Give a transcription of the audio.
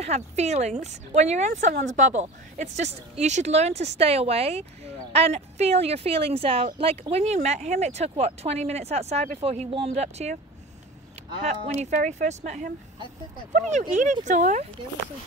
Have feelings when you're in someone's bubble. It's just, you should learn to stay away and feel your feelings out. Like when you met him, it took what, 20 minutes outside before he warmed up to you? When you very first met him? I think What are you eating, Thor? I gave him some.